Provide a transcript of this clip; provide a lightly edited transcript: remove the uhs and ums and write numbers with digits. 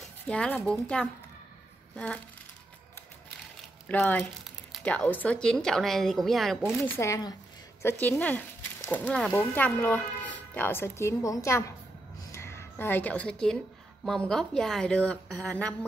Giá là 400. Đó. Rồi, chậu số 9, chậu này thì cũng dài được 40 cm rồi. Số 9 này cũng là 400 luôn. Chậu số 9 400. Đây, chậu số 9 mầm gốc dài được 50.